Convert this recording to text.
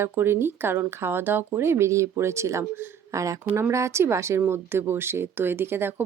করিনি, কারণ খাওয়া দাওয়া করে বেরিয়ে পড়েছিলাম। আর এখন আমরা আছি বাসের মধ্যে বসে। তো এদিকে দেখো।